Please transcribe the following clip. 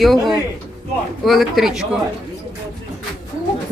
Його у електричку.